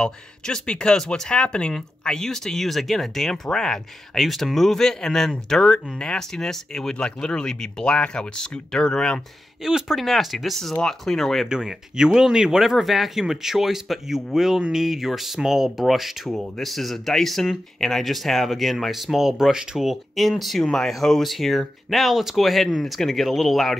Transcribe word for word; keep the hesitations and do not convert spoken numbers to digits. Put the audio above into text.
Just because what's happening, I used to use, again, a damp rag. I used to move it and then dirt and nastiness, it would like literally be black. I would scoot dirt around. It was pretty nasty. This is a lot cleaner way of doing it. You will need whatever vacuum of choice, but you will need your small brush tool. This is a Dyson, and I just have, again, my small brush tool into my hose here. Now let's go ahead and it's gonna get a little loud.